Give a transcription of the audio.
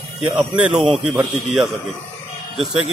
कि अपने लोगों की भर्ती की जा सके, जिससे कि।